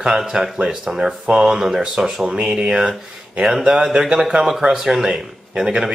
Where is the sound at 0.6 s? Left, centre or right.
Centre.